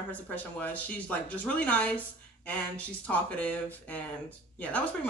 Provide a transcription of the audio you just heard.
My first impression was she's like just really nice and she's talkative, and yeah, that was pretty much.